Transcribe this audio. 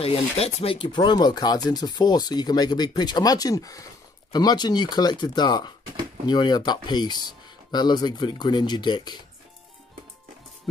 And let's make your promo cards into 4 so you can make a big pitch. Imagine you collected that and you only had that piece. That looks like Greninja dick.